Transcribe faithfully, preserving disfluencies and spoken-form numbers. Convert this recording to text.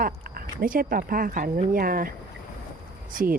ไม่ใช่ปรับผ้าค่ะน้ำยา ฉีด